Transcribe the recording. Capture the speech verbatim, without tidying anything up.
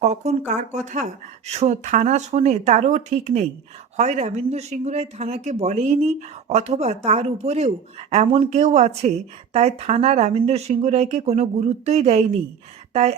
কখন কার কথা থানা শোনে তারও ঠিক নেই। হয় রামেন্দ্র সিংহ রায় থানাকে বলেইনি, অথবা তার উপরেও এমন কেউ আছে, তাই থানা রামেন্দ্র সিংহ রায়কে কোনো গুরুত্বই দেয়নি। তাই।